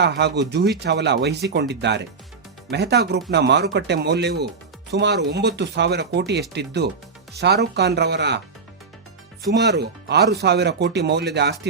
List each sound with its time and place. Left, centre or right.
0.0 s speech: right
9.5 s speech: right